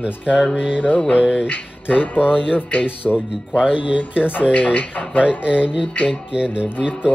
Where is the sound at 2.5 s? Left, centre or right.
Left.